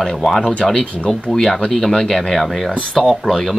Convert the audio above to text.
嚟玩，好似我啲田宮杯啊嗰啲咁樣嘅，譬如 stock 類咁。